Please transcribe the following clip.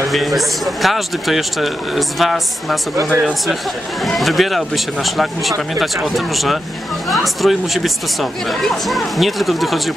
Więc każdy, kto jeszcze z Was, nas oglądających, wybierałby się na szlak, musi pamiętać o tym, że strój musi być stosowny. Nie tylko gdy chodzi o